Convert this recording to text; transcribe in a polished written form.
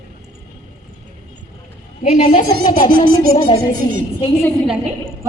నేను నెంబర్స్ చెప్పిన 10 మంది కూడా దయచేసి స్టేజ్ దగ్గరికి రండి.